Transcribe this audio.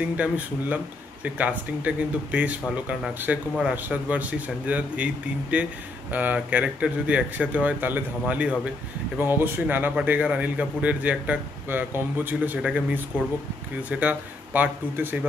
কাস্টিংটা আমি শুনলাম, সেই কাস্টিংটা কিন্তু বেশ ভালো, কারণ অক্ষয় কুমার, আরশাদ ওয়ারসি, সঞ্জয় দত্ত এই তিনটে ক্যারেক্টার যদি একসাথে হয় তাহলে ধামালই হবে। এবং অবশ্যই নানা পাটেকার, অনিল কাপুরের যে একটা কম্বো ছিল সেটাকে মিস করব, সেটা পার্ট 2-তে সেইভাবে।